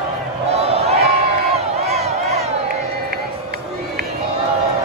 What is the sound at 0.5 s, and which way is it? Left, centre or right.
Crowd, centre.